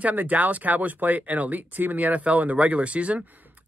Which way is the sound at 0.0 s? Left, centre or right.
Right.